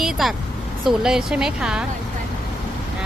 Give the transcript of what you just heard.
จากศูนย์เลยใช่ไหมคะ ใช่ค่ะ